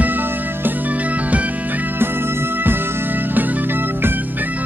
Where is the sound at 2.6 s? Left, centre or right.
Right.